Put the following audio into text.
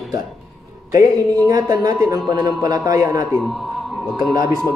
Kaya iniingatan natin ang pananampalataya natin. Huwag kang labis.